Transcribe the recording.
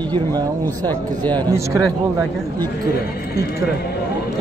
20, 18 yarim. Necha kurak bo'ldi, aka? 2 kurak. 2 kurak.